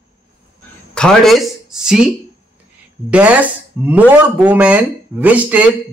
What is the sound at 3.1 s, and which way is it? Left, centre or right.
Speech, centre.